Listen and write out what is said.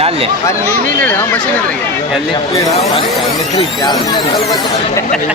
ಅಲ್ಲಿ. ಅಲ್ಲಿ ನೀನು ಹೇಳಿ, ನಮ್ಮ ಬಸ್ಸಿನ ಎಲ್ಲಿ?